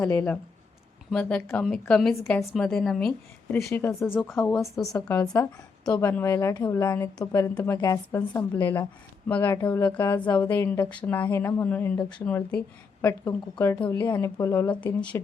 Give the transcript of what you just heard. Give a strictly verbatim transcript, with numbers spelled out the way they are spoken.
झालेला. मग त्या कमी कमीच गॅसमध्ये ना मी ऋषिकाचा जो खाऊ असतो सकाळचा तो बनवायला ठेवला आणि तोपर्यंत मग गॅस पण संपलेला. मग आठवलं का जाऊ दे, इंडक्शन आहे ना, म्हणून इंडक्शनवरती पटकन कुकर ठेवली आणि पुलावला तीन शिट्ट्या.